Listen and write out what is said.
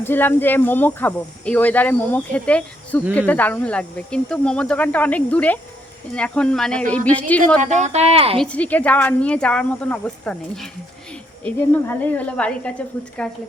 ভাবছিলাম যে মোমো খাবো, এই ওয়েদারে মোমো খেতে, স্যুপ খেতে দারুণ লাগবে, কিন্তু মোমোর দোকানটা অনেক দূরে। এখন মানে এই বৃষ্টির মধ্যে মিছরিকে নিয়ে যাওয়ার মতন অবস্থা নেই, এই জন্য ভালোই হলো বাড়ির কাছে ফুচকা আসলে।